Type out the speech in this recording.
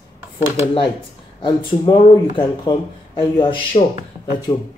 for the night. And tomorrow you can come and you are sure that your